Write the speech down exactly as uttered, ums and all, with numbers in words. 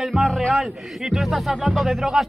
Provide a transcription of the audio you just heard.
El más real. Y tú estás hablando de drogas.